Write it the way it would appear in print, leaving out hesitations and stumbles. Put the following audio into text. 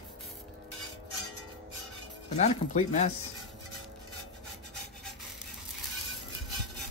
But not a complete mess.